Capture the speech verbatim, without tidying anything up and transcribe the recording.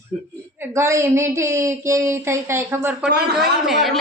ગળી મીઠી કેવી થઈ કઈ ખબર પડવી જોઈએ ને એટલે.